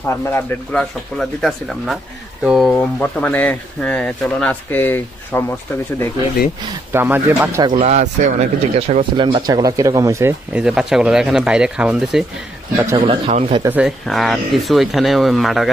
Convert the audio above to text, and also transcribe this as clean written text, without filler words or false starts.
ফার্মের আপডেটগুলো সবগুলো দিতেছিলাম না, তো বর্তমানে চলো না আজকে সমস্ত কিছু দেখিয়ে দিই। তো আমার যে বাচ্চাগুলো আছে, অনেকে জিজ্ঞাসা করছিলেন বাচ্চাগুলো কীরকম হয়েছে। এই যে বাচ্চাগুলো এখানে বাইরে খাওয়ান দিছি, বাচ্চাগুলো খাওয়ান খাইতেছে। আর কিছু এখানে ওই মাটার।